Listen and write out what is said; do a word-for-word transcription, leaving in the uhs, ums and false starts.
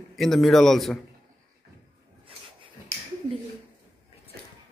In the middle also.